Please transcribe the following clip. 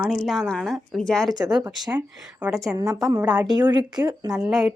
കാണില്ല എന്നാണ് വിചാരിച്ചത്. പക്ഷേ അവിടെ ചെന്നപ്പം അവിടെ അടിയൊഴുക്ക് നല്ലതായിട്ട്.